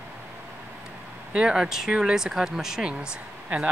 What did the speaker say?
Here are two Lasercut machines, and